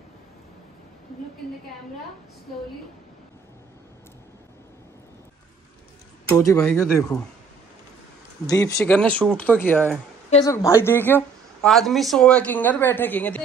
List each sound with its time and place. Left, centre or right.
6.3 s speech: centre
8.5 s speech: centre